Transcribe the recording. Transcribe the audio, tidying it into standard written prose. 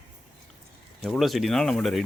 எவ்வளோ செடினாலும் நம்மகிட்ட ரெடி.